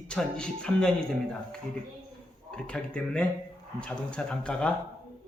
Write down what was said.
2023년이 됩니다. 그렇게 하기 때문에 자동차 단가가